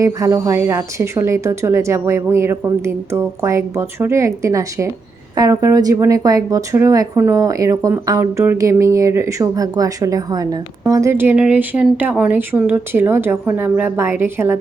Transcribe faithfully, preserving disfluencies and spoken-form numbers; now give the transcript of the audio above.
ভালো হয়, রাত শেষ হলেই তো চলে যাব এবং এরকম দিন তো কয়েক বছরে একদিন আসে। কারো কারো জীবনে কয়েক বছরেও এখনও এরকম আউটডোর গেমিংয়ের সৌভাগ্য আসলে হয় না। আমাদের জেনারেশনটা অনেক সুন্দর ছিল, যখন আমরা বাইরে খেলা।